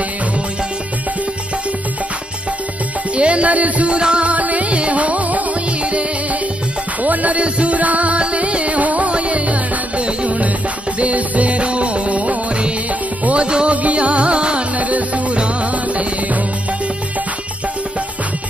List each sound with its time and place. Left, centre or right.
3.2 s music: right
7.0 s music: right
14.8 s music: right